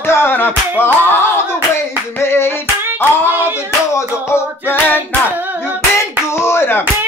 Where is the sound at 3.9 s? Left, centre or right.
Left.